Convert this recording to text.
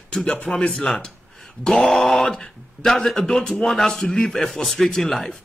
to the promised land. God don't want us to live a frustrating life.